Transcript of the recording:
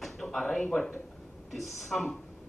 To arrive at the sum.